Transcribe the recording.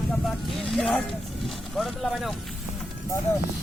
বড় তোলা বানাও।